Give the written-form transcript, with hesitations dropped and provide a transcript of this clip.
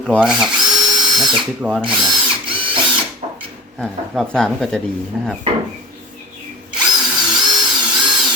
ล้อนะครับ มันจะซึกล้อนะครับนะ รอบซ่ามันก็จะดีนะครับ